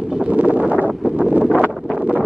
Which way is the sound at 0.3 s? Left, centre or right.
Right.